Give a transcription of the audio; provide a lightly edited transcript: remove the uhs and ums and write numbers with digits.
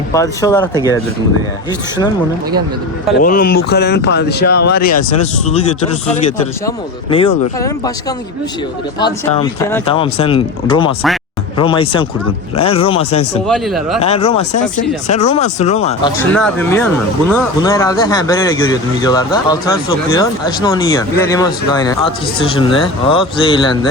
Padişah olarak da gelebilirdim bu dünyaya. Hiç düşünür müsün bunu? Ne gelmedi? Oğlum bu kalenin padişahı var ya, seni sulu götürür, susuz getirir. Padişah mı olur? Neyi olur? Kalenin başkanı gibi bir şey olur ya. Padişah Tamam büyük genel tamam sen Roma'sın. Roma'yı sen kurdun. En Roma sensin. Şövalyeler var. En Roma sensin. Diyeceğim. Sen Roma'sın Roma. Bak şimdi ne yapıyorum biliyor musun? Bunu herhalde ben öyle görüyordum videolarda. Altına sokuyorsun. Şimdi onu yiyorsun. Bir de limon sık aynen. At gitsin şimdi. Hop zehirlendi.